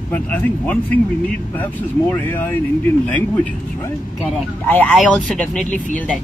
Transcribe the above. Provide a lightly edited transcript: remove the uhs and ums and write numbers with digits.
But I think one thing we need perhaps is more AI in Indian languages, right? Correct. I also definitely feel that.